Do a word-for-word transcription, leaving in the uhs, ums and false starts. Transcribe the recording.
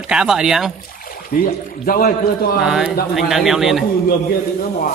Cá vậy đi anh. Tí dậu ơi, đưa cho Đấy, anh đang đeo lên này.